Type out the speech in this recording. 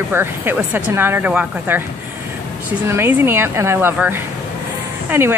It was such an honor to walk with her. She's an amazing aunt and I love her. Anyway.